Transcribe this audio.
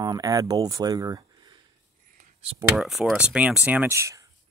Add bold flavor for a Spam sandwich.